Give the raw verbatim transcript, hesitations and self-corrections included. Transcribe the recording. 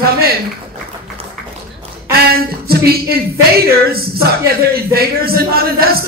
Come in and to be invaders. So yeah, they're invaders and not investors.